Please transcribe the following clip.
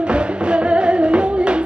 Yol.